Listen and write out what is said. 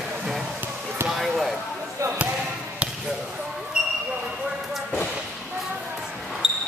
Okay? You're flying away.